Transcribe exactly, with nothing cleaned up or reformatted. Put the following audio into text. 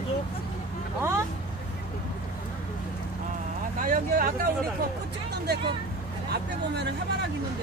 어? 아, 나 여기 아까 우리 그 꽃 찍던데 그 앞에 보면은 해바라기 있는데.